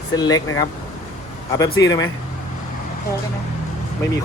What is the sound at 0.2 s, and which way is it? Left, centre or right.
Speech, centre.